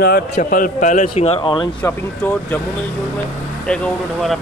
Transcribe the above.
Chappal palace Shringar online shopping store Jammu में में एक आउटलेट हमारा।